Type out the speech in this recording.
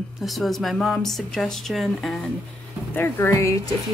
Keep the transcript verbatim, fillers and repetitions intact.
This was my mom's suggestion, and they're great. If you